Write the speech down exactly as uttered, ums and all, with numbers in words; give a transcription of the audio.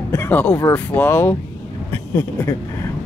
Overflow.